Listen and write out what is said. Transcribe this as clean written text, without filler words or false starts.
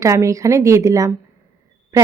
আমি এখানে দিয়ে দিলাম।